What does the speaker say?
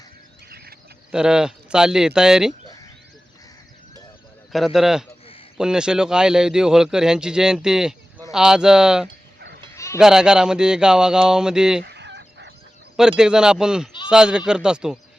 तर चालली आहे तयारी. खरं तर पुण्यश्लोक अहिल्यादेवी होळकर यांची जयंती आज घराघरामध्ये, गावागावामध्ये प्रत्येकजण आपण साजरे करत असतो.